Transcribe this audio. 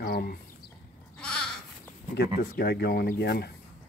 Get this guy going again.